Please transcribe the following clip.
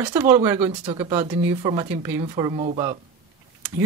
First of all, we're going to talk about the new formatting pane for mobile. You